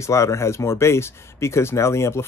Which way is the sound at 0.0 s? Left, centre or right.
Left.